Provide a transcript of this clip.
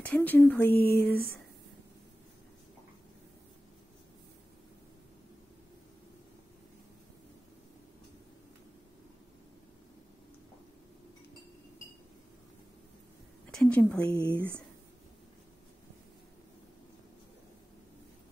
Attention, please. Attention, please.